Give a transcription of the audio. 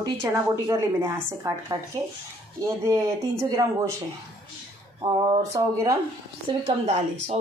चना बोटी कर ली मैंने हाथ से काट काट के। ये 300 ग्राम गोश्त है और 100 ग्राम से भी कम दाल है, 100।